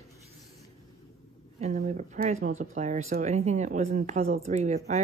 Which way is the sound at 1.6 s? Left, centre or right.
Right.